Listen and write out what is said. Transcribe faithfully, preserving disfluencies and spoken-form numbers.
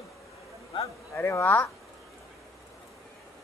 अरे वाह।